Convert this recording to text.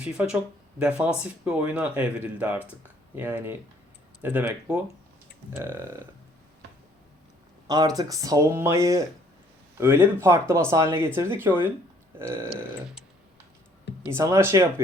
FIFA çok defansif bir oyuna evrildi artık. Yani ne demek bu? Artık savunmayı öyle bir park the bus haline getirdi ki oyun. İnsanlar şey yapıyor.